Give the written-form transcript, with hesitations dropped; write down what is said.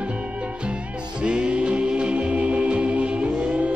See.